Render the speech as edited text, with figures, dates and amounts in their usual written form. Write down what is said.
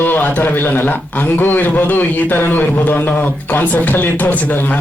ಆ ಥರ ವಿಲನ್ ಅಲ್ಲ, ಹಂಗೂ ಇರ್ಬೋದು, ಈ ಥರನೂ ಇರ್ಬೋದು ಅನ್ನೋ ಕಾನ್ಸೆಪ್ಟ್ ಅಲ್ಲಿ ತೋರಿಸಿದ್ದಾರೆ ಮ್ಯಾಮ್.